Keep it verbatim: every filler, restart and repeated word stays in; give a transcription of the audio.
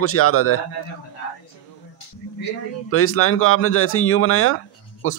कुछ याद आ जाए। तो इस लाइन को आपने जैसे ही यूँ बनाया उस।